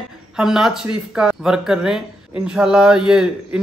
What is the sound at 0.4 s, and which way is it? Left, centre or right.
Speech, centre.